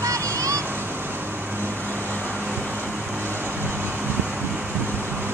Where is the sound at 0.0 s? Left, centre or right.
Right.